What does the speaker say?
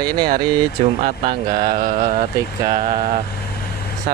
Ini hari Jumat tanggal 3.